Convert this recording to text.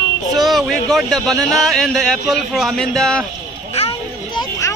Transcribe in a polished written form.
So we got the banana and the apple for Aminda.